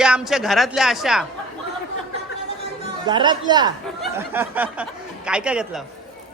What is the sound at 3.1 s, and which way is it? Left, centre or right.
A man's voice, centre.